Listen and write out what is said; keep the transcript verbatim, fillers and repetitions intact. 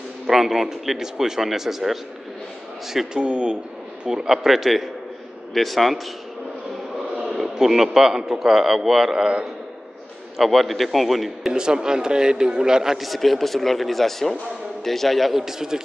Prendront toutes les dispositions nécessaires, surtout pour apprêter des centres, pour ne pas en tout cas avoir à avoir des déconvenues. Nous sommes en train de vouloir anticiper un peu sur l'organisation. Déjà, il y a un dispositif.